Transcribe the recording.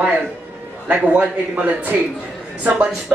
Wild, like a wild animal untamed. Somebody.